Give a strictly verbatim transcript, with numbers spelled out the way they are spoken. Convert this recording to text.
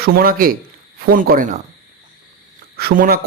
সুমনাকে phone করে না। সুমনা।